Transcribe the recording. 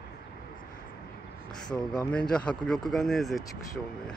くそ、画面じゃ迫力がねえぜ、畜生め。